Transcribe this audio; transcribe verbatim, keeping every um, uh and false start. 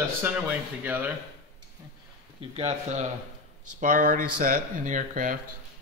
The center wing together. You've got the spar already set in the aircraft.